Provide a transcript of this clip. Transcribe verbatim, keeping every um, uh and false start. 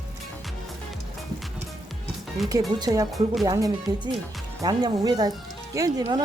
이렇게 묻혀야 골고루 양념이 배지, 양념을 위에다 끼얹으면.